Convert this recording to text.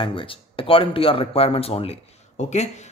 Language according to your requirements only. Okay.